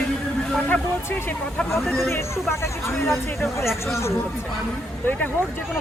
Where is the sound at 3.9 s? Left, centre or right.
Left.